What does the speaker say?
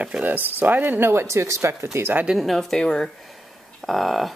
After this. So I didn't know what to expect with these. I didn't know if they were